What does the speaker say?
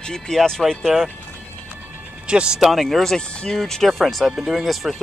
GPS right there. Just stunning. There's a huge difference. I've been doing this for